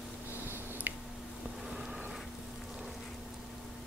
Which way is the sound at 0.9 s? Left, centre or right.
Right.